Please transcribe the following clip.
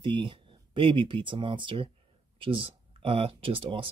The baby pizza monster, which is just awesome.